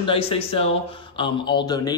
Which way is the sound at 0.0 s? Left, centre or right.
Centre.